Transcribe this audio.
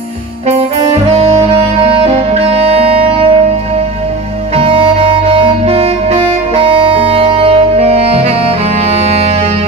(no speech)